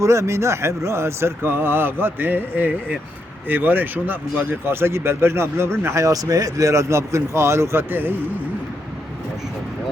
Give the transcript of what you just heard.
Mîna hevra ser kaxetê. Êvarê şûna bigwazê qasegî belbejna bilim rin heya sibê dilê re dina bikin xal û xetê.